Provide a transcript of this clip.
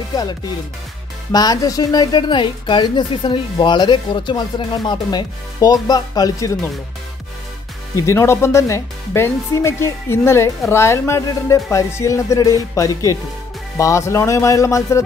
അലട്ടിയിരുന്നു. Manchester യുണൈറ്റഡിനായി കഴിഞ്ഞ സീസണിൽ വളരെ കുറച്ച് മത്സരങ്ങൾ മാത്രമേ പോഗ്ബ കളിച്ചിരുന്നുള്ളൂ. ഇതിനോടൊപ്പം തന്നെ ബെൻസിമയ്ക്ക് ഇന്നലെ റയൽ മാഡ്രിഡിന്റെ പരിശീലനത്തിനിടയിൽ പരിക്കേറ്റു. ബാഴ്സലോണയുമായുള്ള മത്സരത്തിൽ